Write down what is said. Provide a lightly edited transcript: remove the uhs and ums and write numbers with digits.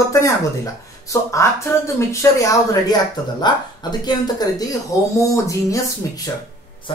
ಗೊತ್ತನೇ ಆಗೋದಿಲ್ಲ. ಸೊ ಆ ಥರದ್ದು ಮಿಕ್ಸರ್ ಯಾವ್ದು ರೆಡಿ ಆಗ್ತದಲ್ಲ, ಅದಕ್ಕೇನಂತ ಕರಿತೀವಿ? Homogeneous mixture.